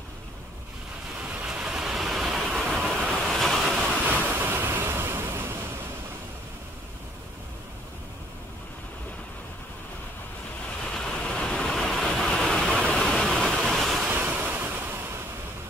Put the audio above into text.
(no speech)